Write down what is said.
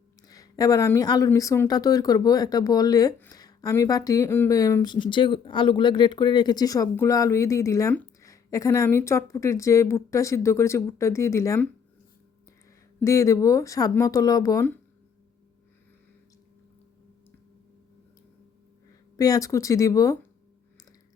এবার আমি আলুর মিশ্রণটা তৈরি করব। একটা বলে আমি বাটি যে আলুগুলো গ্রেট করে রেখেছি সবগুলো আলুই দিয়ে দিলাম। এখানে আমি চটপটির যে বুটটা সিদ্ধ করেছি বুটটা দিয়ে দিলাম। দিয়ে দেব স্বাদ মতো লবণ, পেঁয়াজ কুচি দিব।